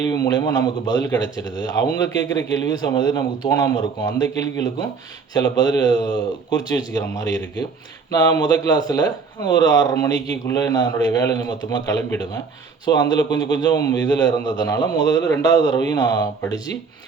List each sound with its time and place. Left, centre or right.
0.1 s a man's voice: centre
2.5 s a man's voice: centre